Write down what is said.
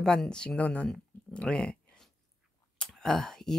반씩 넣는, 예. 아, 이.